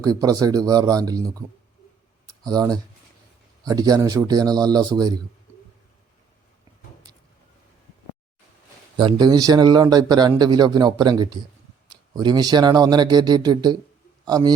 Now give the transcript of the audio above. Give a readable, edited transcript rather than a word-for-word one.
ഇപ്പുറ side വേറൊരു handle നിൽക്കും. അതാണ് അടിക്കാനും ഷൂട്ട് ചെയ്യാനും നല്ല സുഖമായിരിക്കും. രണ്ട് മിഷ്യനുള്ളതുകൊണ്ടാണ് ഇപ്പോൾ രണ്ട് പിലോപ്പിന് ഒപ്പരം കിട്ടിയത്. ഒരു മിഷ്യനാണ് ഒന്നിനെ കയറ്റിയിട്ടിട്ട് ആ മീൻ.